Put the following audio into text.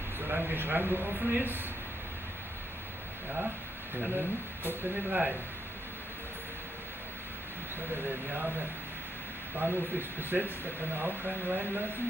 Solange die Schranke offen ist, ja, kommt er nicht rein. Was hat er denn? Ja, der Bahnhof ist besetzt, da kann er auch keinen reinlassen.